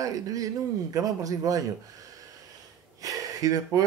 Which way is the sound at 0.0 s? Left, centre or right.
Right.